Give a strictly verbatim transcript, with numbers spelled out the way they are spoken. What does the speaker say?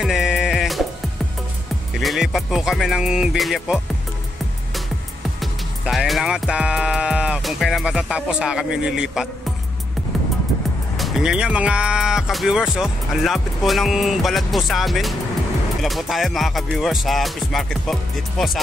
Eh, ililipat po kami ng bilya po. Sayang lang at uh, kung kailan matatapos ha kami lilipat. Tingnan niyo mga ka-viewers, oh, ang lapit po ng balat po sa amin. Ito na po tayo mga ka-viewers sa fish market po. Dito po sa